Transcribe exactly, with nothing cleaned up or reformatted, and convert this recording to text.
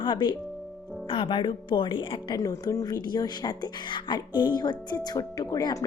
হবে আবারও পরে একটা নতুন ভিডিওর সাথে। আর এই হচ্ছে ছোট্ট করে আপনার।